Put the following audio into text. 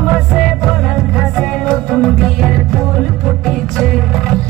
মাসে পরাণ ঘাসে নতুন বিয়ের ফুল ফুটিছে।